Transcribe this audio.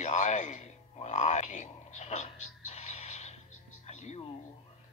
I king. And you.